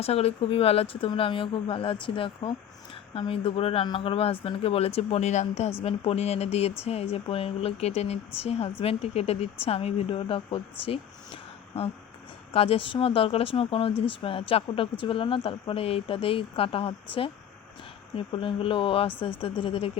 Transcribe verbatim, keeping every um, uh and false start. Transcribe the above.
আশা করি খুবই ভালো আছো তোমরা, আমিও খুব ভালো আছি। দেখো আমি দুপুরে রান্না করবো, হাজব্যান্ডকে বলেছি পনির আনতে, হাজব্যান্ড পনির এনে দিয়েছে। এই যে পনিরগুলো কেটে নিচ্ছি, হাজব্যান্ডই কেটে দিচ্ছে, আমি ভিডিওটা করছি। কাজের সময় দরকারের সময় কোনো জিনিস পাই না, চাকুটা খুঁজে পেলাম না, তারপরে এইটাতেই কাটা হচ্ছে। এই পনিরগুলো আস্তে আস্তে ধীরে ধীরে।